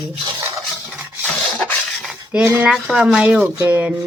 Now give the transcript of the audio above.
તેલ નાખવામાં એવું કે.